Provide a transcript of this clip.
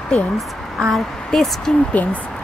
Tents are testing tents.